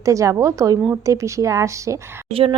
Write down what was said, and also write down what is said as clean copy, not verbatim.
যাব, তো ওই মুহূর্তে পিসিরা আসছে, ওই জন্য।